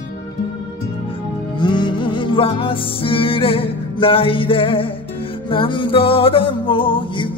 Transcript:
忘れないで何度でも。